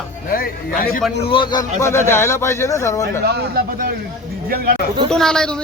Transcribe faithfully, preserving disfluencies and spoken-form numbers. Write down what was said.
नाही, याची पूर्वकल्पना द्यायला पाहिजे ना सर्वांना. कुठून आलाय तुम्ही?